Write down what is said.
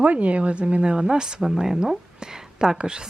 Сьогодні я його замінила на свинину. Також.